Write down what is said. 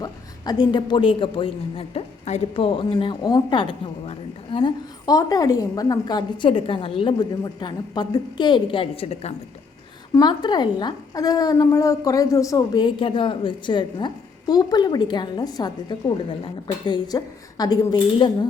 അതിന്റെ പൊടിയൊക്കെ പോയി നിന്നിട്ട് അരിപ്പ ഇങ്ങനെ ഓട്ട അടഞ്ഞു പോകാറുണ്ട്. അങ്ങനെ ഓട്ട അടിയുമ്പോൾ നമുക്ക് അടിച്ചെടുക്കാൻ നല്ല ബുദ്ധിമുട്ടാണ്. പതുക്കെ ആയിരിക്കും അടിച്ചെടുക്കാൻ പറ്റും. മാത്രമല്ല അത് നമ്മൾ കുറേ ദിവസം ഉപയോഗിക്കാതെ വെച്ച് കഴിഞ്ഞാൽ പൂപ്പൽ പിടിക്കാനുള്ള സാധ്യത കൂടുതലാണ്. പ്രത്യേകിച്ച് അധികം വെയിലൊന്നും.